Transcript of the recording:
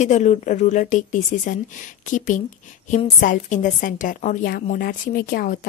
The ruler take decision keeping himself in the center. और यहाँ monarchy में क्या होता?